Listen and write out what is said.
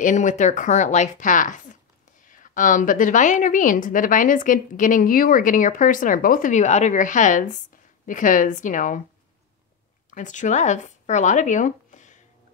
In with their current life path. But the divine intervened. The divine is getting you or getting your person or both of you out of your heads because, you know, it's true love for a lot of you.